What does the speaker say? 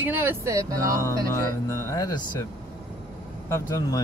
You can have a sip and I'll finish it. No, I had a sip. I've done my.